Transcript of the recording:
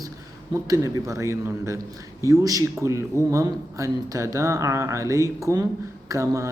മുത്തുനബി പറയുന്നുണ്ട്, യൂഷിക്കുൽ ഉമം അൻ തദാഅ അലൈക്കും കമാ.